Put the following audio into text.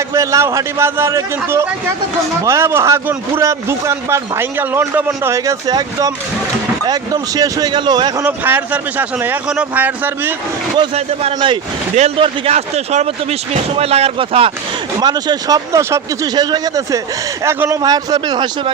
থাকবে লাউহাটি বাজারে কিন্তু ভয়াবহ আগুন, পুরো দোকানপাট ভাইঙ্গা লন্ডভন্ড হয়ে গেছে, একদম একদম শেষ হয়ে গেল। এখনো ফায়ার সার্ভিস আসে নাই, এখনো ফায়ার সার্ভিস পৌঁছাইতে পারে নাই। দেলদুয়ার থেকে আসতে সর্বোচ্চ 20 মিনিট সময় লাগার কথা। মানুষের স্বপ্ন সব কিছু শেষ হয়ে গেছে, এখনো ফায়ার সার্ভিস আসছে না।